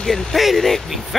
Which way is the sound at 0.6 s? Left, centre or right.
Centre.